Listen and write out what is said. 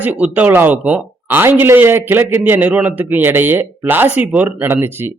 உத்தௌலாவுக்கும் ஆங்கிலேய கிழக்கிந்திய நிறுவனத்துக்கும் இடையே பிளாசி போர் நடந்துச்சு.